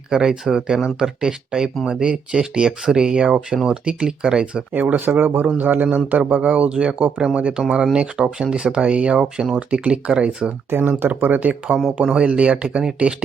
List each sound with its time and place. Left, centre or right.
0.1 s speech: centre
4.7 s speech: right
10.7 s speech: right
11.2 s speech: right
11.7 s speech: centre
12.1 s speech: right